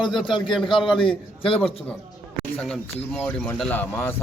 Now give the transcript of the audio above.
చేయడానికి వెనకాలని తెలియపరుస్తున్నారు. సంఘం చిగురుమామిడి మండల.